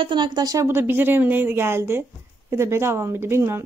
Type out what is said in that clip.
Zaten arkadaşlar bu da 1 liraya mı ne geldi? Ya da bedava mıydı bilmiyorum.